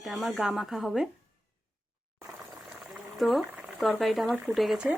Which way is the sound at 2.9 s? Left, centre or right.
Centre.